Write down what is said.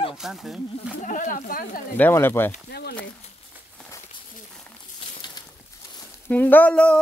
Bastante, ¿eh? Démosle pues. Démosle. Dolor.